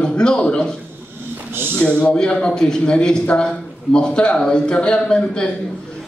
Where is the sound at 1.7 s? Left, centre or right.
Left.